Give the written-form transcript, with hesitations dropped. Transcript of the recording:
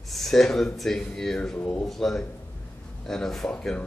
17 years old, like, in a fucking